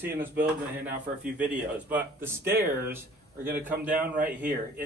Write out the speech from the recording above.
Seeing this building here now for a few videos, but the stairs are going to come down right here.